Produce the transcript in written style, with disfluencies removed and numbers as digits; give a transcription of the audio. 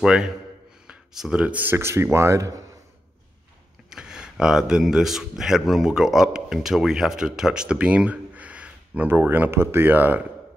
Way so that it's 6 feet wide. Then this headroom will go up until we have to touch the beam. Remember, we're gonna put the